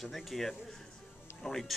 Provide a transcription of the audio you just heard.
I think he had only